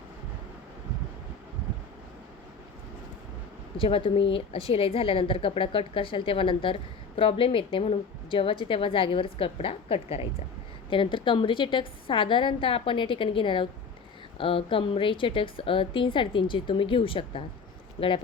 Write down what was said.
जेव्हा तुम्ही शिलाई झाल्यानंतर कपडा कट करशाल तेव्हा नंतर प्रॉब्लेम येत नाही, म्हणून जेव्हाचे तेव्हा जागेवरच कपडा कट करायचा. त्यानंतर कमरेचे टक्स साधारणतः आपण या ठिकाणी घेणार आहोत. कमरेचे टक्स 3-3.5 तुम्ही घेऊ शकता. गळ्या.